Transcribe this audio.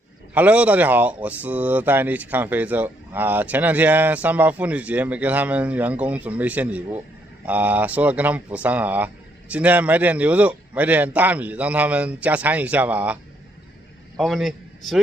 Hello，大家好，我是带你去看非洲啊。前两天38妇女节没给他们员工准备些礼物啊，说了跟他们补上啊。今天买点牛肉，买点大米，让他们加餐一下吧啊。好，我们的。